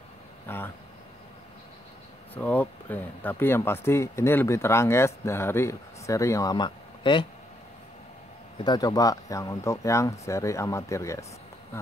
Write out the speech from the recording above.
Nah, tapi yang pasti ini lebih terang guys dari seri yang lama. Oke, kita coba yang untuk yang seri amatir guys.